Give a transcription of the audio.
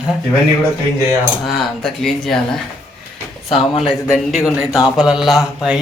ఇవన్నీ కూడా క్లీన్ చేయాలి. అంతా క్లీన్ చేయాలా. సామాన్లు అయితే దండిగా ఉన్నాయి తాపలల్లా పై.